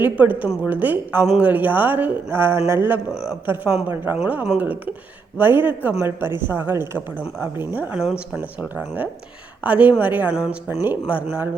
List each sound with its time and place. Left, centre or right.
0.0 s speech: right
7.9 s speech: centre
8.4 s speech: right